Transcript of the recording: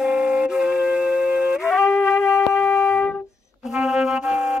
(no speech)